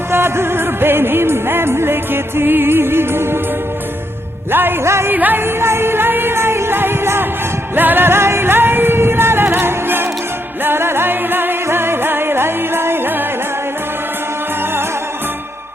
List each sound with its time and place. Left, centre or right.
0.1 s music: right
4.5 s music: right
5.1 s music: right
5.5 s music: right